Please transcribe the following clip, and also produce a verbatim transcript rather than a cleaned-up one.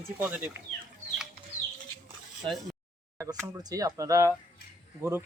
Positive. আকর্ষণ করছি আপনারা গরু।